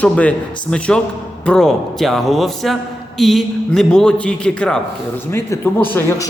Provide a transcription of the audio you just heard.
Щоб смичок протягувався і не було тільки крапки. Розумієте? Тому що якщо